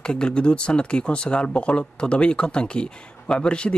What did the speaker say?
Galgaduud sanadkii 1957-kii. Waxbarashadii.